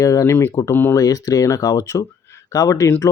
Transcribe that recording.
కానీ మీ కుటుంబంలో ఏ స్త్రీ అయినా కావచ్చు. కాబట్టి ఇంట్లో.